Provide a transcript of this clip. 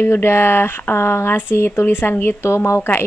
Udah ngasih tulisan gitu, mau Kak.